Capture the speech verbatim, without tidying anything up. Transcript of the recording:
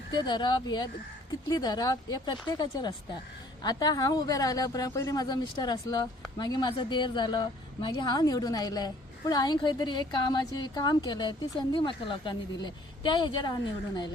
ते धरप हे कितली धरप हे प्रत्येकाचेर आसता. आतां हांव उबें रावल्या उपरांत पयलीं म्हाजो मिस्टर आसलो, मागीर म्हाजो देर जालो, मागीर हांव निवडून आयलें. पूण हांवें खंय तरी एक कामाची काम केलें, ती संदी म्हाका लोकांनी दिले, त्या हेजेर हांव निवडून आयलें.